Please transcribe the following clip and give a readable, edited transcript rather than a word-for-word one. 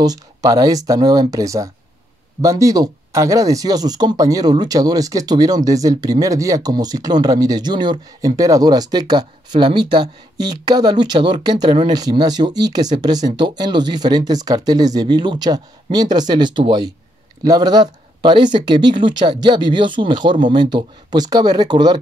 Para esta nueva empresa. Bandido agradeció a sus compañeros luchadores que estuvieron desde el primer día como Ciclón Ramírez Jr., Emperador Azteca, Flamita y cada luchador que entrenó en el gimnasio y que se presentó en los diferentes carteles de Big Lucha mientras él estuvo ahí. La verdad, parece que Big Lucha ya vivió su mejor momento, pues cabe recordar